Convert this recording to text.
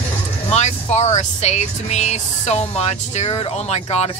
My Pharah saved me so much, dude. Oh my god, if